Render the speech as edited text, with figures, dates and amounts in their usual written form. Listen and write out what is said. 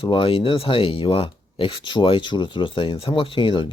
Y는 4의 2와 X축, Y축으로 둘러싸인 삼각형의 넓이.